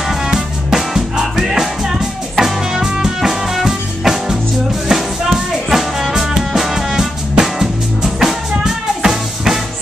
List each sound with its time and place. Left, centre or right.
0.3 s music: centre